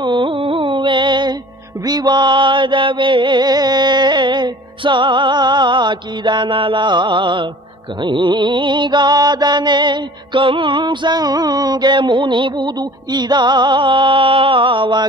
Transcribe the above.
ವಿವಾದವೇ ಸಾಕಿದನಲ ಕೈಗಾದನೆ ಕಂಸಂಗೆ ಮುನಿವುದು ಇದಾವ.